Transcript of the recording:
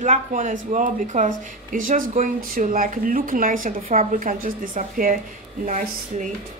Black one as well, because it's just going to like look nice on the fabric and just disappear nicely.